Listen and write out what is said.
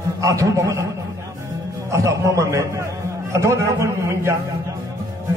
A turu bama la. A sa kuma ma mɛn. A tɔgɔ dara ko Numuja.